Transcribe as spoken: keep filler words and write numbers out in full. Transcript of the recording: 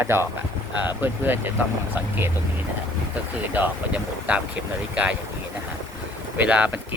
ดอกอ่ะเพื่อนๆจะต้องสังเกตตรงนี้นะฮะก็คือดอกมันจะหมุนตามเข็มนาฬิกาอย่างนี้นะฮะ เวลามันกิน